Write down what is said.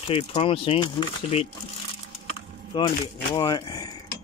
Too promising. Looks a bit, gone a bit white.